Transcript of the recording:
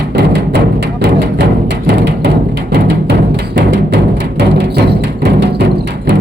(no speech)